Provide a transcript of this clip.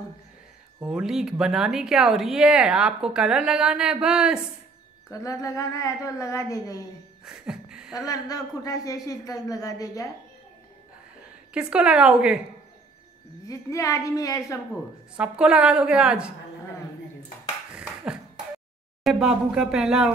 होली बनानी क्या हो रही है? आपको कलर लगाना है बस। कलर लगाना है तो लगा दे देंगे। कलर तो खुटा से सिर तक लगा देगा। किसको लगाओगे? जितने आदमी है सबको। सबको लगा दोगे आज? बाबू का पहला।